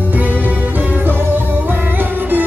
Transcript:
Is always.